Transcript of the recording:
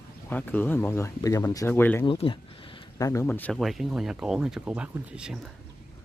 Khóa cửa rồi mọi người. Bây giờ mình sẽ quay lén lút nha. Lát nữa mình sẽ quay cái ngôi nhà cổ này cho cô bác quý anh chị xem.